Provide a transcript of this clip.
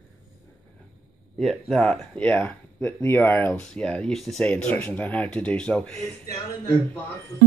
Yeah, that, yeah. The URLs, yeah. It used to say instructions on how to do so. It's down in that box.